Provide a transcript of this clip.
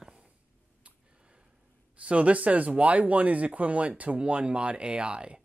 So this says y1 is equivalent to 1 mod AI.